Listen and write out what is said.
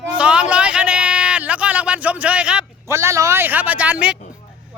200 คะแนน แล้วก็รางวัลชมเชยครับ คนละ100ครับ อาจารย์มิก